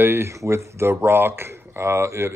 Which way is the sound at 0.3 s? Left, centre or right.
Right.